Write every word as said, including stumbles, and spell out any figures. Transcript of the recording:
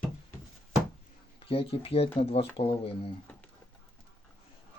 п'ять і п'ять на два з половиною.